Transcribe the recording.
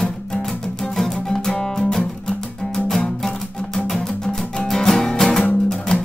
(no speech)